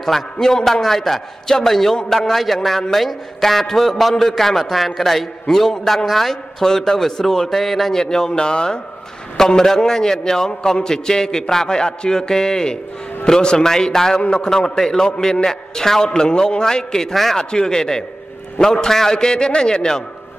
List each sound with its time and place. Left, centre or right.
0.0 s a man's voice: centre
14.1 s a man's voice: left
17.1 s a man's voice: centre
17.4 s a man's voice: centre